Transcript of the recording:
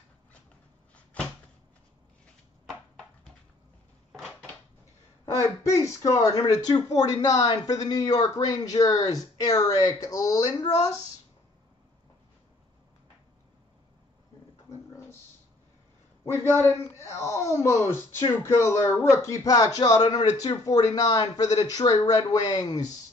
All right, base card number to 249 for the New York Rangers, Eric Lindros. Eric Lindros. We've got an almost two-color rookie patch auto number to 249 for the Detroit Red Wings,